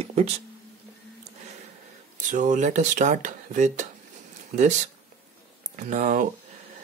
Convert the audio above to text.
Liquids. So let us start with this. Now.